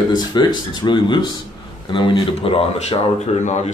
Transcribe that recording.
Get this fixed, it's really loose. And then we need to put on the shower curtain, obviously.